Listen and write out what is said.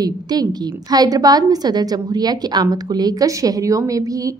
देंगी। हैदराबाद में सदर जमहूरिया की आमद को लेकर शहरियों में भी।